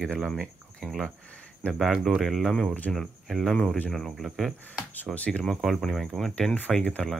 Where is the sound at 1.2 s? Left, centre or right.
Centre.